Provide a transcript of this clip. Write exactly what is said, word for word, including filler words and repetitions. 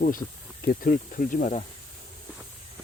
그래서 개털 털지 마라.